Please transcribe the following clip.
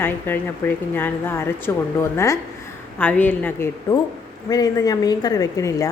ആയിക്കഴിഞ്ഞപ്പോഴേക്കും ഞാനിത് അരച്ച് കൊണ്ടുവന്ന് അവിയലിനൊക്കെ ഇട്ടു. പിന്നെ ഇന്ന് ഞാൻ മീൻ കറി വെക്കണില്ല.